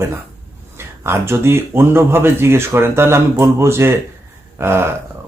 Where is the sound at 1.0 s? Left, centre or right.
Right.